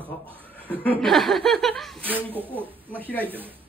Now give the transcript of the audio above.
ちなみにここ、まあ、開いても。